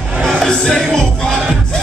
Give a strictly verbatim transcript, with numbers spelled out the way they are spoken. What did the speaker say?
The same old rock.